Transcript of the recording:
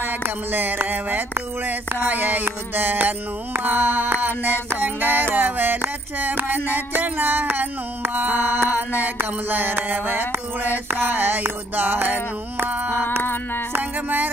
गमले रवे तुलसा युद्ध हनुमान, संग रवे लक्ष्मण चना हनुमान। गमले रवे तुलसा युद्ध हनुमान, संग में।